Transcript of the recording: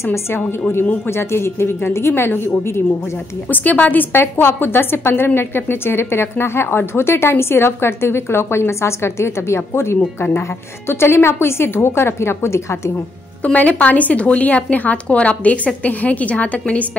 समस्या होगी वो रिमूव हो जाती है, जितनी भी गंदगी मैल होगी वो भी रिमूव हो जाती है। उसके बाद इस पैक को आपको 10 से 15 मिनट के अपने चेहरे पे रखना है और धोते टाइम इसे रब करते हुए क्लॉकवाइज मसाज करते हुए तभी आपको रिमूव करना है। तो चलिए मैं आपको इसे धोकर फिर आपको दिखाती हूँ। तो मैंने पानी से धो लिया अपने हाथ को और आप देख सकते हैं कि जहां तक मैंने इस